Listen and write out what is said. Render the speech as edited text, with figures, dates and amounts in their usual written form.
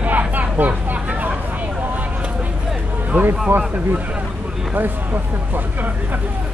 Posto. Băi, poastă vită. Băi, și poastă poastă.